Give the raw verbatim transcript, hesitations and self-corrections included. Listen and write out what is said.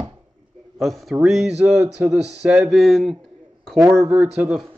A Threeza to the seven. Korver to the